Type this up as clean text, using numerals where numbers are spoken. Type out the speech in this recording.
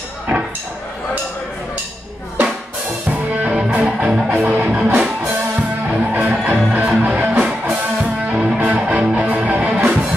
(no speech)